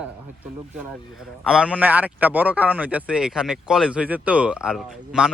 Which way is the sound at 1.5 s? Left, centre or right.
Centre.